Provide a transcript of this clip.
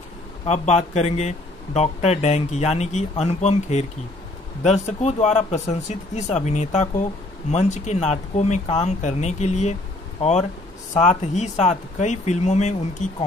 अब बात करेंगे डॉक्टर डैंग की, यानी कि अनुपम खेर की। दर्शकों द्वारा प्रशंसित इस अभिनेता को मंच के नाटकों में काम करने के लिए और साथ ही साथ कई फिल्मों में उनकी।